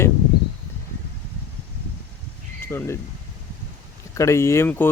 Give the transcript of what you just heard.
చూడండి, ఇక్కడ ఏం.